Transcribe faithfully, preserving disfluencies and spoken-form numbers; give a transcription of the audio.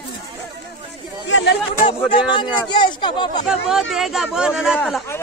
ये ललपुटा बूढ़ा मांगने गया इसका पापा। वो देगा बोल अल्लाह।